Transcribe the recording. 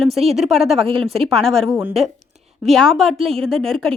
சரி, எதிர்பாராத வகையிலும் சரி பணவரவு உண்டு. வியாபாரத்தில் இருந்த நெருக்கடி.